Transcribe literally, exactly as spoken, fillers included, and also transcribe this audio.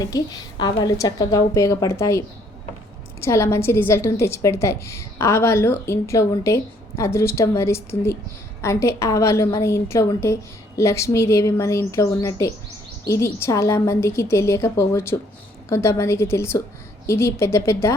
ఆవాలు చక్కగా ఉపయోగపడతాయి. చాలా మంచి రిజల్ట్ను తెచ్చిపెడతాయి. ఆవాలు ఇంట్లో ఉంటే అదృష్టం వరిస్తుంది. అంటే ఆవాలు మన ఇంట్లో ఉంటే లక్ష్మీదేవి మన ఇంట్లో ఉన్నట్టే. ఇది చాలామందికి తెలియకపోవచ్చు, కొంతమందికి తెలుసు. ఇది పెద్ద పెద్ద.